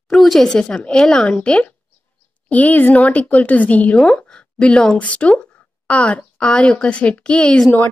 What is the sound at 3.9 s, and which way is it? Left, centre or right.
A woman's voice, centre.